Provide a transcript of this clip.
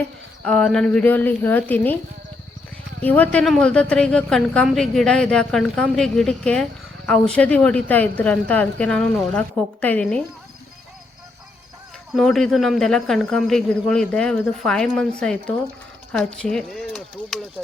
ನಾನು ವಿಡಿಯೋಲ್ಲಿ ಹೇಳ್ತೀನಿ. ಇವತ್ತೇ ನಮ್ಮ ಹೊಲದ ಹತ್ರ ಈಗ ಕನಕಾಂಬ್ರಿ ಗಿಡ ಇದೆ. ಆ ಕನಕಾಂಬ್ರಿ ಗಿಡಕ್ಕೆ ಔಷಧಿ ಹೊಡಿತಾ ಇದ್ರಂತ, ಅದಕ್ಕೆ ನಾನು ನೋಡೋಕೆ ಹೋಗ್ತಾ ಇದ್ದೀನಿ. ನೋಡ್ರಿ, ಇದು ನಮ್ಮದೆಲ್ಲ ಕನಕಾಂಬ್ರಿ ಗಿಡಗಳಿದೆ. ಇದು 5 ಮಂತ್ಸ್ ಆಯಿತು ಹಚ್ಚಿ.